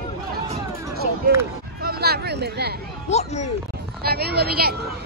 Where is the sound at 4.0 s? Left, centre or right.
Right.